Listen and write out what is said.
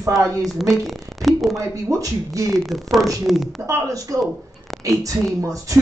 5 years to make it. People might be with you, yeah, the first year. Oh, let's go. 18 months, 2.